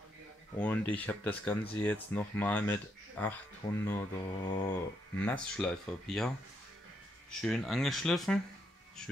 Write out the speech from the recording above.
Und ich habe das Ganze jetzt nochmal mit 800er Nassschleifpapier schön angeschliffen.